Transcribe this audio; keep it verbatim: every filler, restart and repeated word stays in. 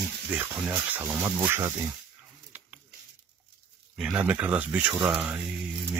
Деҳқониаш саломат бошад. Ин меҳнат мекардааст бечора.